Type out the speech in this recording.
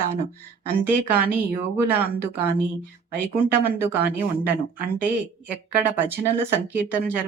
అంతేకాని యోగుల అందు కాని వైకుంఠమందు కాని ఉండను. అంటే ఎక్కడ భజనలు సంకీర్తనలు.